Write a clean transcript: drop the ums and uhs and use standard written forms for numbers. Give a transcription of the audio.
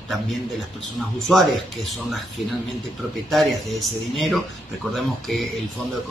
También de las personas usuarias, que son las finalmente propietarias de ese dinero. Recordemos que el Fondo de